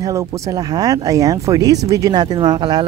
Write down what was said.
Hello po sa lahat. Ayan, for this video natin mga kalala.